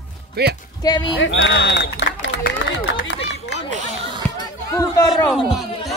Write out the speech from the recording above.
Kevin. Punto rojo.